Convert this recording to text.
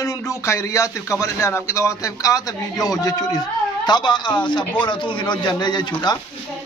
Hunduu kan hiriyaatiif kabaladhe anaaf qixa waan ta'eef qaata viidiyoo hojjechuu dhiisa. Tapha sabboonatu hin hojjanne jechuudha.